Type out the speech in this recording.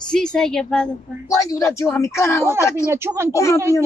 Sisa llevado pa. Wañurachiwaqmi kanan. Umapiña chuqanki. Umapiña.